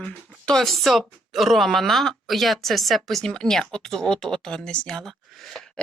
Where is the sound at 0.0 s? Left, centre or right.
Centre.